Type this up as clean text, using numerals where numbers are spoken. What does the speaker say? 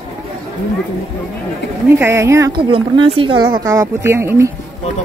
Ini kayaknya aku belum pernah sih kalau ke Kawah Putih yang ini.